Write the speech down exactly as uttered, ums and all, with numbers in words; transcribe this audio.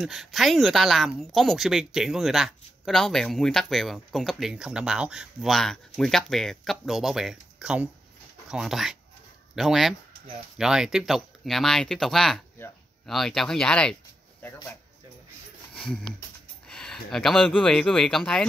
Thấy người ta làm có một xê pê chuyện của người ta. Cái đó về nguyên tắc về cung cấp điện không đảm bảo và nguyên tắc về cấp độ bảo vệ không không an toàn. Được không em? Dạ. Rồi tiếp tục ngày mai tiếp tục ha. Dạ. Rồi chào khán giả đây. Chào các bạn. Cảm ơn quý vị, quý vị cảm thấy.